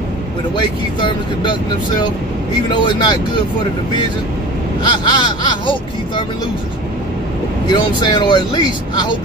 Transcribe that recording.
With the way Keith Thurman's conducting himself, even though it's not good for the division, I hope Keith Thurman loses. You know what I'm saying? Or at least I hope